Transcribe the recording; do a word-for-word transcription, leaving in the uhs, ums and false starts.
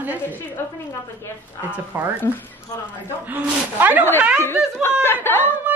She's opening up a gift. It's a part. Hold on. I don't. I don't have this one. Oh my.